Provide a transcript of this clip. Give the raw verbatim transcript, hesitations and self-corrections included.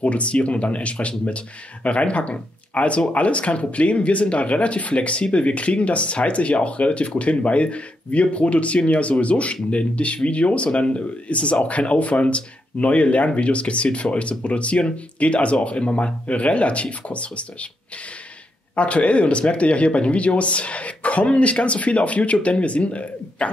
produzieren und dann entsprechend mit reinpacken. Also alles kein Problem, wir sind da relativ flexibel, wir kriegen das zeitlich ja auch relativ gut hin, weil wir produzieren ja sowieso ständig Videos und dann ist es auch kein Aufwand, neue Lernvideos gezielt für euch zu produzieren. Geht also auch immer mal relativ kurzfristig. Aktuell, und das merkt ihr ja hier bei den Videos, kommen nicht ganz so viele auf YouTube, denn wir sind ganz